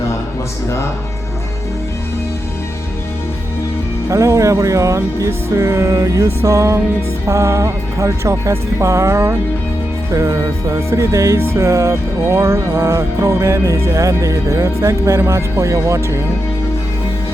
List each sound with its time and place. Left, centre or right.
4.1 s music: right